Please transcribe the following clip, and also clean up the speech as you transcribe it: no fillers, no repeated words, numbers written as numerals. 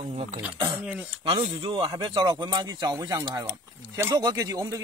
ꯑꯅꯤ, ꯑꯅꯤ꯫ ꯉꯥꯅꯨꯁꯤꯁꯨ ꯍꯥꯏꯐꯦꯠ ꯆꯥꯎꯔꯥꯛꯄ ꯃꯥꯒꯤ ꯆꯥꯎꯕꯒꯤ ꯆꯥꯡꯗꯣ ꯍꯥꯏꯔꯣ꯫ ꯁꯦꯝꯗꯣꯛꯈ꯭ꯔ ꯀꯦꯖꯤ 3ꯗꯒꯤ꯫